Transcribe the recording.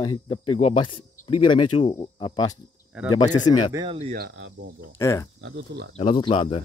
A gente pegou primeiramente a parte de abastecimento. Era bem ali a bomba. Ó. É. Lá do outro lado. É lá do outro lado, é.